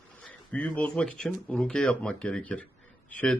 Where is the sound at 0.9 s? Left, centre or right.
Left.